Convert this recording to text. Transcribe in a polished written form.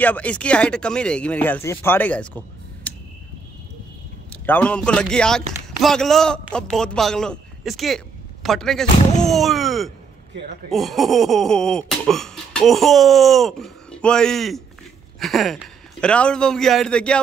अब इसकी हाइट कम ही रहेगी मेरे ख्याल से, ये फाड़ेगा इसको। रावण बम को लग गई आग, भाग लो अब, बहुत भाग लो। इसके फटने के ओह भाई रावण बम की हाइट देखिए।